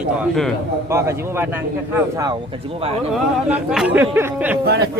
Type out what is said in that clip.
ต่อ เออ พ่อก็สิบ่ว่านั่งแค่ข้าวเช้าก็สิบ่ว่าเนี่ย